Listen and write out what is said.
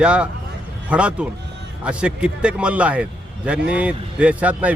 या फडातून असे कित्येक मल्ल आहेत ज्यांनी देशात नाही.